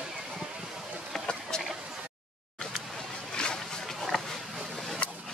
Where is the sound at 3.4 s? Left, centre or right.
Left.